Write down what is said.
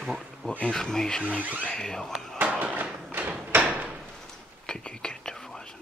What information they got here, I wonder. Could you get to 5?